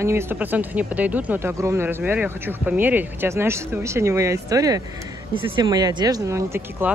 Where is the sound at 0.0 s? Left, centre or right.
Centre.